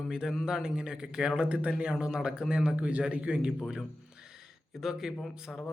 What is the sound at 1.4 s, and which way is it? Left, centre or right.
Speech, right.